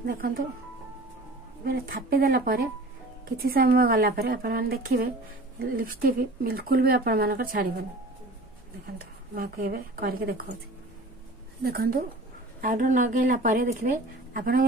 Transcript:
ଦେଖନ୍ତୁ, ଏବେ ଥାପି ଦେଲା ପରେ କିଛି ସମୟ ଗଲା ପରେ ଆପଣମାନେ ଦେଖିବେ ଲିପଷ୍ଟିକ୍ ବିଲକୁଲ ବି ଆପଣମାନଙ୍କର ଛାଡ଼ିବନି। ଦେଖନ୍ତୁ, ମୁଁ ଆକୁ ଏବେ କରିକି ଦେଖାଉଛି। ଦେଖନ୍ତୁ, ପାଉଡର ଲଗେଇଲା ପରେ ଦେଖିବେ ଆପଣଙ୍କ।